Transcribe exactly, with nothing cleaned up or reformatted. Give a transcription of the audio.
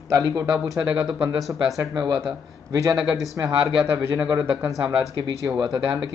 तालीकोटा पूछा जाएगा तो पंद्रह सौ पैंसठ में हुआ था। विजयनगर जिसमें हार गया था, विजयनगर और दक्कन साम्राज्य के बीच ये हुआ था, ध्यान रखिए।